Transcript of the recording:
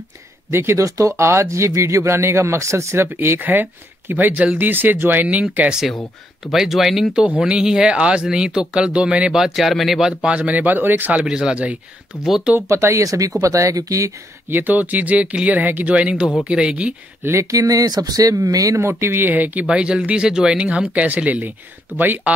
देखिए दोस्तों, आज ये वीडियो बनाने का मकसद सिर्फ एक है कि भाई जल्दी से ज्वाइनिंग कैसे हो। तो भाई ज्वाइनिंग तो होनी ही है, आज नहीं तो कल, 2 महीने बाद, 4 महीने बाद, 5 महीने बाद और 1 साल भी चला जाए, तो वो तो पता ही है, सभी को पता है, क्योंकि ये तो चीज़ें क्लियर हैं कि ज्वाइनिंग तो होती रहेगी। लेकिन सबसे मेन मोटिव ये है कि भाई जल्दी से ज्वाइनिंग हम कैसे ले लें। तो भाई।